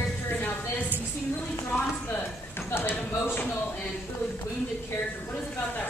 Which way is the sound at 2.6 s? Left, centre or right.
Left.